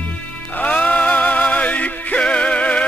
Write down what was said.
Ay, qué.